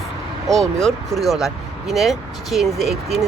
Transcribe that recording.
Olmuyor, kuruyorlar. Yine çiçeğinizi ektiğiniz